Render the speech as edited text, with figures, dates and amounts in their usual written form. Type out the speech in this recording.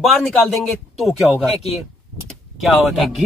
बाहर निकाल देंगे तो क्या होगा, कि क्या होता है।